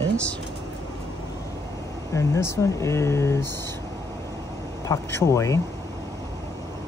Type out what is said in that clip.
And this one is pak choi.